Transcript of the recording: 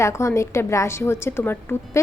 দেখো আমি একটা ব্রাশে হচ্ছে তোমার টুথপেস্ট।